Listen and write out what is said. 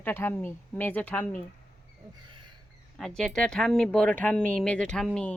একটা ঠাম্মি, মেজো ঠাম্মি, আর যেটা ঠাম্মি বড় ঠাম্মি, মেজো ঠাম্মি।